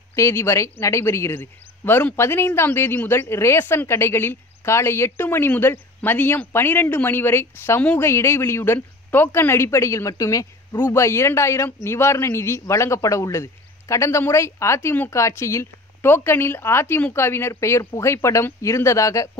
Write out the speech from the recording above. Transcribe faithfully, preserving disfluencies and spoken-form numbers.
தேதி வரை நடைபெறுகிறது. வரும் பதினைந்தாம் தேதி முதல் ரேஷன் கடைகளில் காலை எட்டு மணி முதல் மதியம் பனிரெண்டு மணி வரை சமூக இடைவெளியுடன் டோக்கன் அடிப்படையில் மட்டுமே ரூபாய் இரண்டாயிரம் நிவாரண நிதி வழங்கப்பட உள்ளது. கடந்த முறை அதிமுக ஆட்சியில் டோக்கனில் அதிமுகவினர் பெயர் புகைப்படம் இருந்ததாக.